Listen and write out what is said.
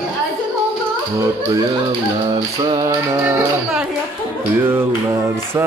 Erken oldu. Mutlu yıllar sana. Mutlu yıllar sana.